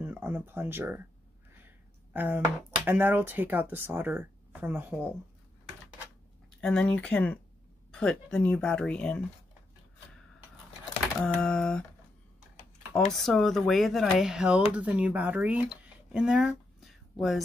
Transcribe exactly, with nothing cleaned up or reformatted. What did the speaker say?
On the plunger. Um, and that'll take out the solder from the hole. And then you can put the new battery in. Uh, also, the way that I held the new battery in there was